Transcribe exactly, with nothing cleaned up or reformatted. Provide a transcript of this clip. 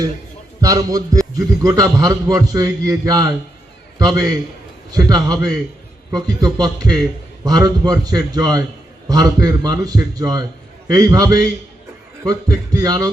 তার মধ্যে যদি গোটা ভারতবর্ষ এগিয়ে যায়, তবে সেটা হবে প্রকৃতপক্ষে ভারতবর্ষের জয়, ভারতের মানুষের জয়। এইভাবেই প্রত্যেকটি আনন্দ।